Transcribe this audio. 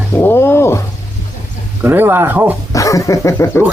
โอ้ ก็เลยว่า เฮา ลูก